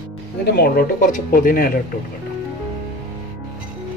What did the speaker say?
ഇതിന്റെ മുകളിലോട്ട് കുറച്ച് പുതിന ഇല ഇട്ട് കൊടുക്കാം കേട്ടോ.